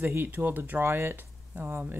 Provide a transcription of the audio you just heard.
The heat tool to dry it.